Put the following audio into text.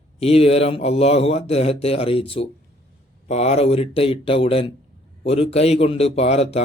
ഈ വിവരം അള്ളാഹു അദ്ദേഹത്തെ അറിയിച്ചു. പാറ ഉരുട്ടയിട്ട ഉടൻ ഒരു കൈ കൊണ്ട് പാറ.